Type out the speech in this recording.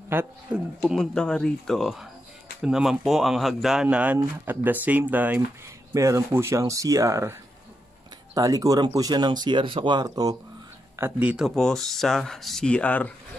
At pag pumunta ka rito, ito naman po ang hagdanan. At the same time, meron po siyang CR. Talikuran po siya ng CR sa kwarto. At dito po sa CR.